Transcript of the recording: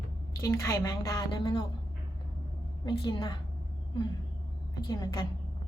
กินไข่แมงดาด้วยไหมลูก ไม่กินนะ ไม่กินเหมือนกัน